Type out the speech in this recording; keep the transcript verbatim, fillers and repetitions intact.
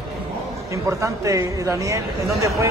Importante, Daniel, ¿en dónde fue?